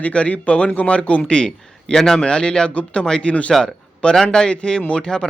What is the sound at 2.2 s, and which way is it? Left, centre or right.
Speech, left.